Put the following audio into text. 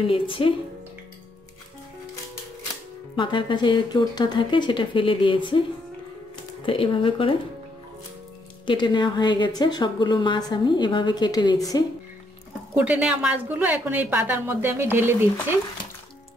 নিচ্ছি। মাথার কাছে যে চোটটা থাকে সেটা ফেলে দিয়েছি। তো এভাবে করে কেটে নেওয়া হয়ে গেছে। সবগুলো মাছ আমি এভাবে কেটে নিচ্ছি। কুটে নেওয়া মাছগুলো এখন এই পাতার মধ্যে আমি ঢেলে দিচ্ছি।